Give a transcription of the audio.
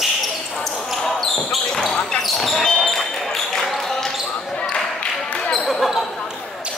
咁你同阿吉講。